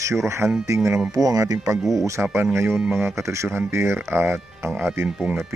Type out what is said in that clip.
Treasure hunting na naman po ang ating pag-uusapan ngayon, mga ka-treasure hunter, at ang atin pong